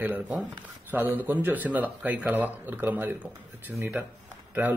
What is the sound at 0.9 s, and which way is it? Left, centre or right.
Speech, right.